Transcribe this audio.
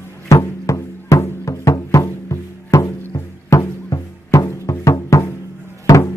(no speech)